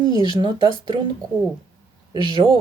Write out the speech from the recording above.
Ніжну та струнку, жовту.